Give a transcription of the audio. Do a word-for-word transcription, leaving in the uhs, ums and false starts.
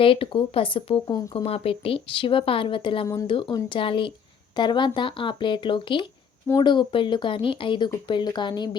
ప్లేటుకు పసుపు కుంకుమ పెట్టి శివపార్వతుల ముందు ఉంచాలి. తర్వాత ఆ ప్లేట్లోకి మూడు గుప్పెళ్ళు కానీ ఐదు గుప్పెళ్ళు కానీ.